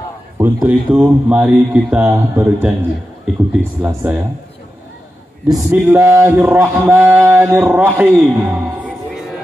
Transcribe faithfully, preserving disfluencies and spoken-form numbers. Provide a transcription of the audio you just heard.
Untuk itu mari kita berjanji. Ikuti setelah saya. Bismillahirrahmanirrahim.